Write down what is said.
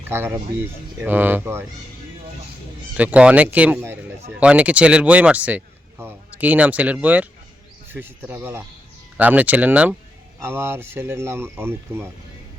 কাকারা বিষ এরকম কয়। তো অনেককে মাইরে লাইছে। কয় নাকি ছেলের বই মারছে? হ্যাঁ। কি নাম ছেলের বইয়ের? সুচিত্রা বালা। আর আপনার ছেলের নাম? আমার ছেলের নাম অমিত কুমার।